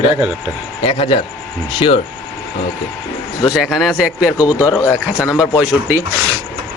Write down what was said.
1000 টাকা। 1000 শিওর? ওকে। তো এখানে আছে এক পেয়ার কবুতর, খাঁচা নাম্বার 65।